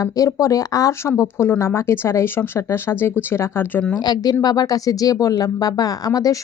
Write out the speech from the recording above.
এরপরে আর সম্ভব হলো না মাকে ছাড়া এই সংসারটা সাজিয়ে গুছিয়ে রাখার জন্য। একদিন বাবার কাছে যেয়ে বললাম, বাবা, আমাদের।